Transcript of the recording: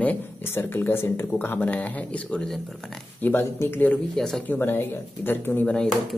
इस सर्कल का सेंटर को कहाँ बनाया है, इस ओरिजिन पर बनाया। ये बात इतनी क्लियर हुई कि ऐसा क्यों बनाया गया, इधर क्यों नहीं बनाया, इधर क्यों।